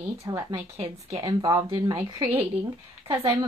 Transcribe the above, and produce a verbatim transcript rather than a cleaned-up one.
To let my kids get involved in my creating, because I'm a